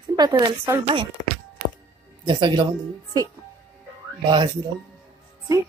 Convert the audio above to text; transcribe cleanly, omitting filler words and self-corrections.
Siempre te da el sol, vaya. ¿Ya está grabando ya? Sí. ¿Vas a decir algo? Sí.